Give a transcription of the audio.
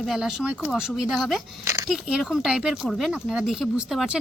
বেলার সময় খুব অসুবিধা হবে। ঠিক এরকম টাইপের করবেন, আপনারা দেখে বুঝতে পারছেন।